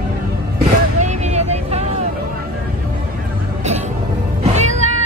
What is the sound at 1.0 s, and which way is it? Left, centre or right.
Vehicle, right.